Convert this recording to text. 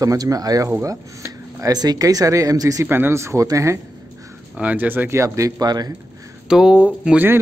समझ में आया होगा। ऐसे ही कई सारे MCC panels होते हैं जैसा कि आप देख पा रहे हैं। तो मुझे नहीं।